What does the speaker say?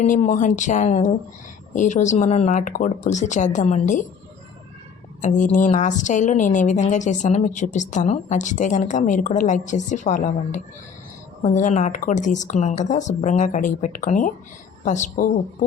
Mohan channel. ఈరోజు మనం నాటుకోడి పులుసు చేద్దామండి. అది నేను నా స్టైల్లో నేను ఏ విధంగా చేశానో మీకు చూపిస్తాను. నచ్చితే కనుక మీరు కూడా లైక్ చేసి ఫాలో అవ్వండి. ముందుగా నాటుకోడి తీసుకున్నాం కదా, శుభ్రంగా కడిగి పెట్టుకొని పసుపు, ఉప్పు.